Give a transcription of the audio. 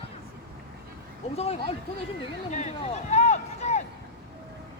범서가 말 리턴 해주면 되겠네, 범서야.